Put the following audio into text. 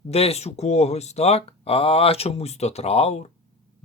Десь у когось, так? А чомусь то траур.